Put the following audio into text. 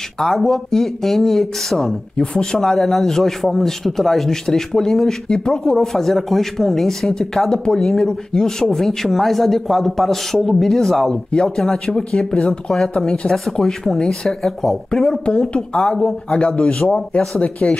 Água e N-hexano. E o funcionário analisou as fórmulas estruturais dos três polímeros e procurou fazer a correspondência entre cada polímero e o solvente mais adequado para solubilizá-lo. E a alternativa que representa corretamente essa correspondência é qual? Primeiro ponto, água, H2O. Essa daqui é a